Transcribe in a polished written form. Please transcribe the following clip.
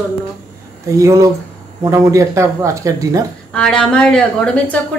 জন্য। তো এই হলো মোটামুটি একটা আজকের ডিনার। আর আমার গরমের চক্করে।